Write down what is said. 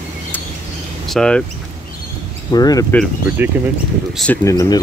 So we're in a bit of a predicament because we're sitting in the middle.